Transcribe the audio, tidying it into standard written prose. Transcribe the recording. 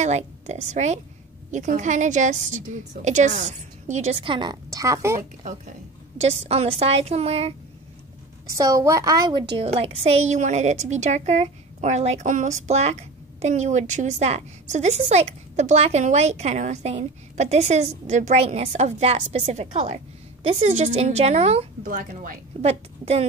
Like this, right? You can kind of just, Do it so fast. You just kind of tap it. Like, okay. Just on the side somewhere. So what I would do, like say you wanted it to be darker or like almost black, then you would choose that. So this is like the black and white kind of a thing, but this is the brightness of that specific color. This is just in general. Black and white. But then